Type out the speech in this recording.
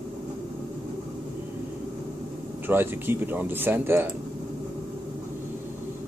Try to keep it on the center.